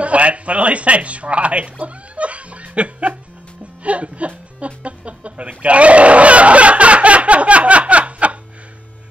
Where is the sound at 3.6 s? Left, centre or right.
Right.